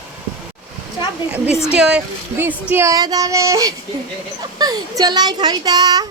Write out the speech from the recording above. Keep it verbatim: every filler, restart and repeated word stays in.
বৃষ্টি হয়ে বৃষ্টি ওয়েদারে চলাই খাইতা।